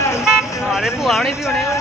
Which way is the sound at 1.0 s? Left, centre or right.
Centre.